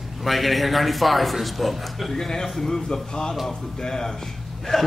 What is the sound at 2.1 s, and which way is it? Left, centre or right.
A man's voice, centre.